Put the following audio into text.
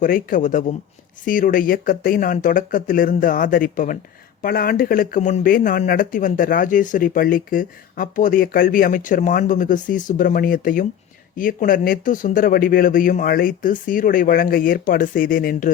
குறைக்க உதவும். சீருடை இயக்கத்தை நான் தொடக்கத்திலிருந்து ஆதரிப்பவன். பல ஆண்டுகளுக்கு முன்பே நான் நடத்தி வந்த ராஜேஸ்வரி பள்ளிக்கு அப்போதைய கல்வி அமைச்சர் மாண்புமிகு சி. சுப்பிரமணியத்தையும் இயக்குனர் நெத்து சுந்தரவடிவேலுவையும் அழைத்து சீருடை வழங்க ஏற்பாடு செய்தேன் என்று.